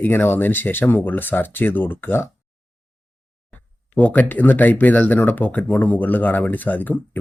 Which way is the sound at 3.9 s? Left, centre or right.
Centre.